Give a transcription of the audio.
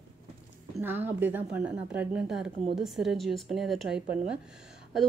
நான் அப்படி தான் பண்ணேன். நான் ப்ரெக்னெண்ட்டாக இருக்கும்போது சிரிஞ்ச் யூஸ் பண்ணி அதை ட்ரை பண்ணுவேன். அது.